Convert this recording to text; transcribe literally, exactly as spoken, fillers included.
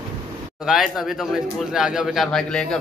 तो गाइस अभी तो मैं स्कूल से आ गया विकास भाई के लेकर।